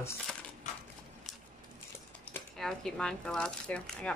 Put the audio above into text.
Okay, I'll keep mine for last too. I got